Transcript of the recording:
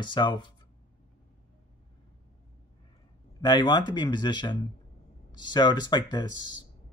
Myself. Now you want it to be in position, so just like this.